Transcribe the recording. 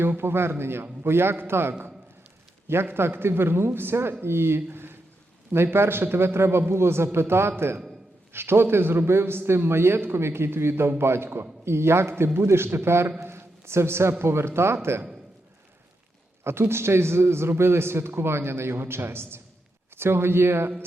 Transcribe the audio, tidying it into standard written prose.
Його повернення. Бо як так? Як так? Ти вернувся і найперше тебе треба було запитати, що ти зробив з тим маєтком, який тобі дав батько, і як ти будеш тепер це все повертати? А тут ще й зробили святкування на його честь. В цього є